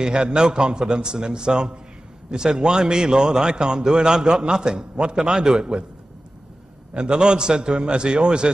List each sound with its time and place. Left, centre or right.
0.0 s a man's voice: right
6.9 s a man's voice: right